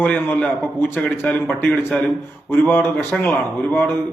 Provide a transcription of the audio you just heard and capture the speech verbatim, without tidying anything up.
പോലെയൊന്നുമല്ല. അപ്പൊ പൂച്ച കടിച്ചാലും പട്ടി കടിച്ചാലും ഒരുപാട് വിഷങ്ങളാണ്, ഒരുപാട്.